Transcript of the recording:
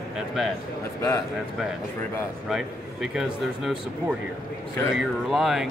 That's bad. That's bad. That's bad. That's very bad. Right? Because there's no support here. So you're relying